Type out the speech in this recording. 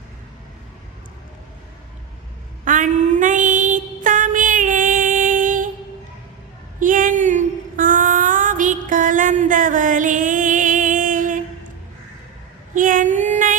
அன்னை தமிழே, என் ஆவி கலந்தவளே, என்னை.